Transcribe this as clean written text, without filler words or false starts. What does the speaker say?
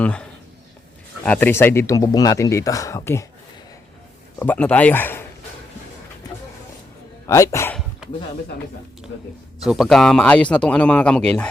Three side ditong bubong natin dito. Okay. Baba na tayo. Ay. So pagka maayos na tong ano mga kamukil,